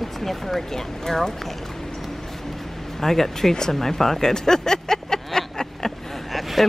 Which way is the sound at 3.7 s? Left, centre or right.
Centre.